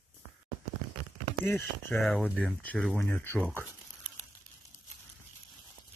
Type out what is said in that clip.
І ще один червонячок.